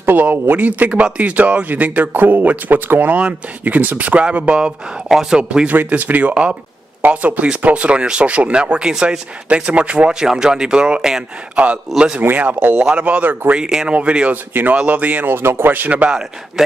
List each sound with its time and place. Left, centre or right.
0.0 s speech: right
5.0 s speech: centre
5.4 s speech: right
5.7 s speech: right; by 9.2 s centre
9.5 s speech: right
10.2 s speech: centre
11.5 s speech: right
13.6 s speech: centre
13.9 s speech: right
14.5 s speech: right
14.8 s speech: right
15.2 s speech: right
15.7 s speech: right
16.1 s speech: centre